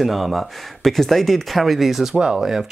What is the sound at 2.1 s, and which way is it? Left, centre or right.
Speech, centre.